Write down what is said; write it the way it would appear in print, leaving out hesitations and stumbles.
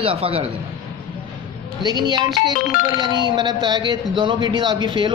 इजाफा कर देना। लेकिन ये एंड स्टेज के ऊपर, यानी मैंने बताया कि दोनों किडनी आपकी फेल।